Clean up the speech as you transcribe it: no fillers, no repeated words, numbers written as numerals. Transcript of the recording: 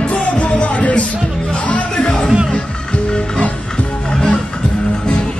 Kom op, Makers, aan de gang!